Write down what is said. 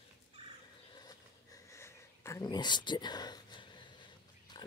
I missed it.